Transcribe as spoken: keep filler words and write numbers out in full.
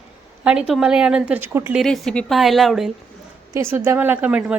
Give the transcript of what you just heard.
आणि तुम्हाला यानंतरची कुठली रेसिपी पाहायला आवडेल ते सुद्धा मला कमेंटमध्ये.